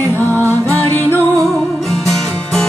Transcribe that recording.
上がりの。